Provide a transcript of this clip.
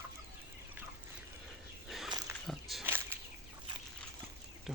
আচ্ছা।